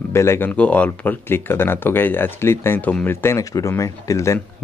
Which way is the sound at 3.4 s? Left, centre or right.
Left.